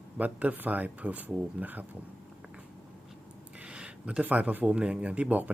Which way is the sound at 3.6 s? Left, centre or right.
Centre.